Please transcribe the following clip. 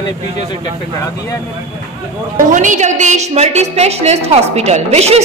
ने पीछे से ट्रैक्टर चढ़ा दिया है। Mohini Jagdish multi specialist hospital विश्व।